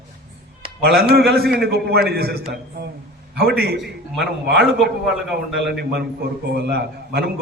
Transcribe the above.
వాళ్ళందరూ కలిసి నిన్ను గొప్పవాడిని చేసేస్తారు. కాబట్టి మనం వాళ్ళు గొప్ప వాళ్ళుగా ఉండాలని మనం కోరుకోవాలా. మనం.